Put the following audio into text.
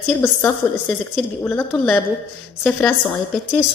كتير بالصف والأستاذ كتير بيقولها لطلابه. Ces phrases sont répétées.